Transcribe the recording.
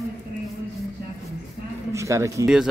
Os caras aqui.